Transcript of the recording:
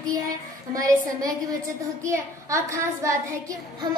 है, हमारे समय की बचत होती है और ख़ास बात है कि हम।